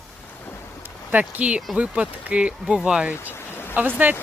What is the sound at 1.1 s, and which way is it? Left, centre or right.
Speech, right.